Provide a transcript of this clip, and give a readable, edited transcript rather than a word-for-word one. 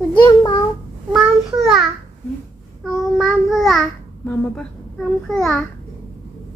Dia mau mam heula. Mau mam heula. Mama apa? Mam heula.